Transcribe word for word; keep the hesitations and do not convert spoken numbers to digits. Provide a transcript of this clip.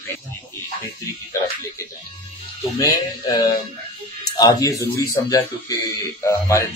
बेहतरी की बेहतरी की तरफ लेके जाएं। तो मैं आज ये ज़रूरी समझा क्योंकि हमारे।